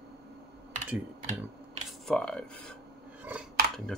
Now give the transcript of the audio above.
TM5. I think.